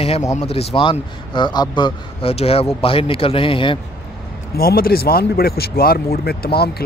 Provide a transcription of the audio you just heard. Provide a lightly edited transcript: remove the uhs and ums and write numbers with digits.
हैं। मोहम्मद रिजवान अब जो है वो बाहर निकल रहे हैं। मोहम्मद रिजवान भी बड़े खुशगवार मूड में तमाम।